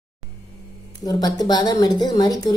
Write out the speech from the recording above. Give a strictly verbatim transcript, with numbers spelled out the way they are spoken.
ஒரு பத்து பாதாம் எடுத்து இது மாதிரி துரு.